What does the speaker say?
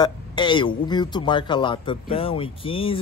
É eu. Um minuto marca lá, Tantão, 1:15.